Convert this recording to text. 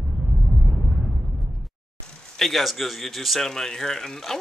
Hey guys, goes YouTube, Sandman here, and I